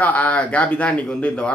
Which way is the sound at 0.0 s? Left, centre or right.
Centre.